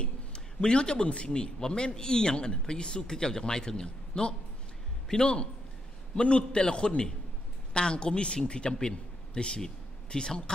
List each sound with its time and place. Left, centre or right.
0.0 s a man's voice: left